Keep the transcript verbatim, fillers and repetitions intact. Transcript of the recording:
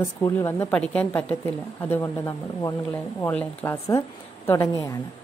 സ്കൂളിൽ വന്ന് പഠിക്കാൻ പറ്റത്തില്ല. അതുകൊണ്ട് നമ്മൾ online online class തുടങ്ങുകയാണ്.